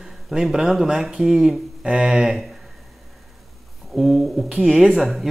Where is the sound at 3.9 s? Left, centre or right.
Centre.